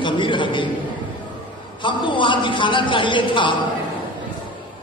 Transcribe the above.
कमी रह गई। हमको वहां दिखाना चाहिए था।